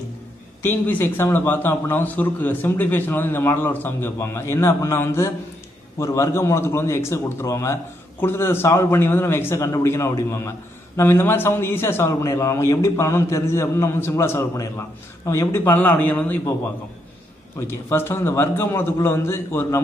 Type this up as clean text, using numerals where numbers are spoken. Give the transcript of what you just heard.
TNPSC எக்ஸாமில் பார்த்தோம் அப்படின்னா சுருக்கு சிம்பிளிஃபிகேஷன் வந்து இந்த மாடலில் ஒரு சம் கேட்பாங்க. என்ன அப்படின்னா வந்து ஒரு வர்க்க மூலத்துக்குள்ள வந்து எக்ஸை கொடுத்துருவாங்க. கொடுத்துட்டு அதை சால்வ் பண்ணி வந்து நம்ம எக்ஸை கண்டுபிடிக்கணும் அப்படிம்பாங்க. நம்ம இந்த மாதிரி சம் வந்து ஈஸியாக சால்வ் பண்ணிடலாம். நம்ம எப்படி பண்ணணும்னு தெரிஞ்சு அப்படின்னு நம்ம சிம்பிளாக சால்வ் பண்ணிடலாம். நம்ம எப்படி பண்ணலாம் அப்படிங்கிறது வந்து இப்போ பார்ப்போம். ஓகே, ஃபர்ஸ்ட் வந்து இந்த வர்க்க மூலத்துக்குள்ளே வந்து ஒரு